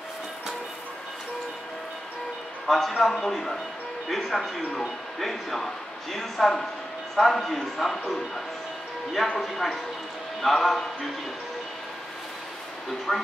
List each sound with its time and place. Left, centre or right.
2.6 s speech: centre
9.3 s speech: centre
13.1 s speech: centre